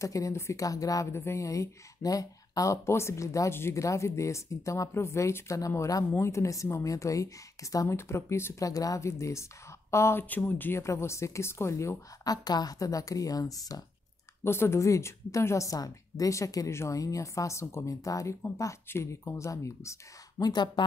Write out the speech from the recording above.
Está querendo ficar grávido, vem aí, né, a possibilidade de gravidez. Então aproveite para namorar muito nesse momento aí, que está muito propício para gravidez. Ótimo dia para você que escolheu a carta da criança. Gostou do vídeo? Então já sabe, deixe aquele joinha, faça um comentário e compartilhe com os amigos. Muita paz.